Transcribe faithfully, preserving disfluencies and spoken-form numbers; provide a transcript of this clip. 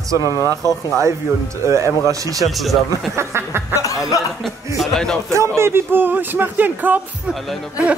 Sondern danach rauchen Ivy und äh, Emra Shisha zusammen. Alleine, alleine auf der Couch. Komm, Baby Boo, ich mach dir einen Kopf. Alleine auf der